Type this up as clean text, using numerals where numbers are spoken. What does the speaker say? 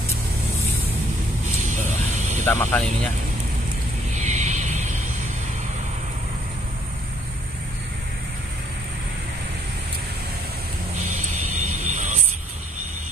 Kita makan ininya.